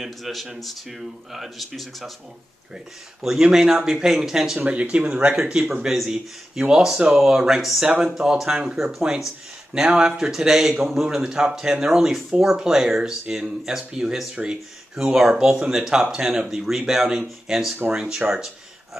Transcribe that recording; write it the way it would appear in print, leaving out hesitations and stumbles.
In positions to just be successful. Great. Well, you may not be paying attention, but you're keeping the record keeper busy. You also ranked 7th all-time in career points. Now, after today, moving in the top 10, there are only 4 players in SPU history who are both in the top 10 of the rebounding and scoring charts.